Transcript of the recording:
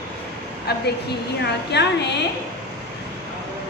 अब देखिए यहाँ क्या है?